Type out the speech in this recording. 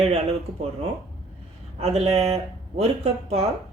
7 அளவுக்கு போடுறோம். அதில் 1 கப் பால்.